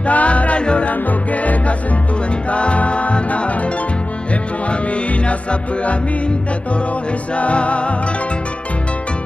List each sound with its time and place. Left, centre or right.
0.0 s music: left
0.8 s music: left
5.2 s music: left
7.3 s music: left